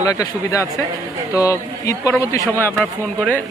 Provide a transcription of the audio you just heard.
একটা সুবিধা আছে। তো ঈদ পরবর্তী সময় আপনার ফোন করে।